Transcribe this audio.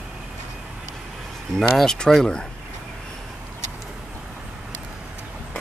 Nice trailer.